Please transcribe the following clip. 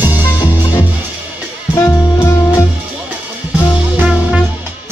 (no speech)